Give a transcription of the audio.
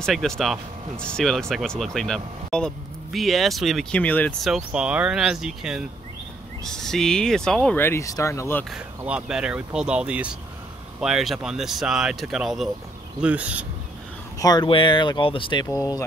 Let's take this off and see what it looks like once it looks cleaned up. All the BS we've accumulated so far, and as you can see, it's already starting to look a lot better. We pulled all these wires up on this side, took out all the loose hardware, like all the staples.